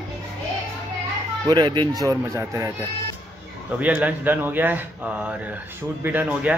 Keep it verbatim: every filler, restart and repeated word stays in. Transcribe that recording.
पूरे दिन शोर मचाते रहते हैं। तो भैया लंच डन हो गया है और शूट भी डन हो गया है।